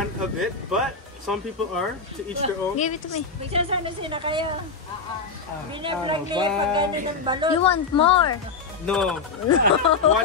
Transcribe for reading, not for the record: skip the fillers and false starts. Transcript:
Of it, but some people are, to each their own. Give it to me. Magsasano sila kayo? Binablog niya yung pag ano ng balot. You want more? No. One.